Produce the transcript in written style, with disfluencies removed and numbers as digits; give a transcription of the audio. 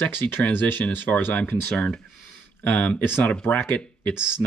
Sexy transition as far as I'm concerned. It's not a bracket. It's